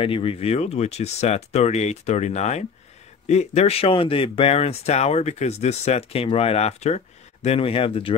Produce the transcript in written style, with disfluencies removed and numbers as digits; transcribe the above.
Reviewed, which is set 3839. They're showing the Baron's Tower because this set came right after. Then we have the